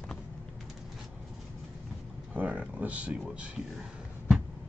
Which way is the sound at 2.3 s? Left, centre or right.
Centre.